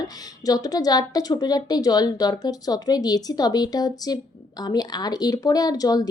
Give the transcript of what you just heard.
যতটা জারটা, ছোটো জারটাই জল দরকার ততটাই দিয়েছি। তবে এটা হচ্ছে আমি আর এরপরে আর জল।